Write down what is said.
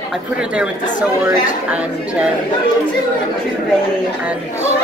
I put her there with the sword and Kyubey and.